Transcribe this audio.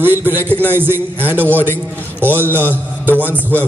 We'll be recognizing and awarding all the ones who have.